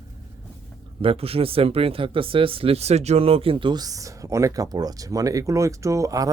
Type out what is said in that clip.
Back পোর্শনের same print থাকতেছে। স্লিভসের জন্য কিন্তু অনেক কাপড় আছে, মানে এগুলো একটু।